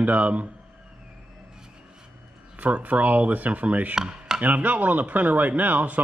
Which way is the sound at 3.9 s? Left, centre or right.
Centre.